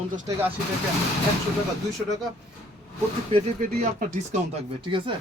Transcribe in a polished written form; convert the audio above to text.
50 টাকা, 80 টাকা, 100 টাকা, 200 টাকা, প্রতি পেটে পেটেই আপনার ডিসকাউন্ট থাকবে, ঠিক আছে?